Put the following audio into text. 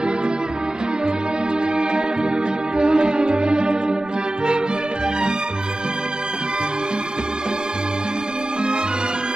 (no speech)